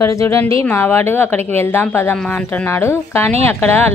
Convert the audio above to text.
ఇక్కడ చూడండి, మావాడు అక్కడికి వెళ్దాం పదమ్మా అంటున్నాడు. కానీ అక్కడ.